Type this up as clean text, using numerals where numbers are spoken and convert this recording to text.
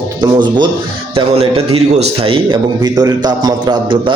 মজবুত, তেমন এটা দীর্ঘস্থায়ী এবং ভিতরের তাপমাত্রা, আর্দ্রতা।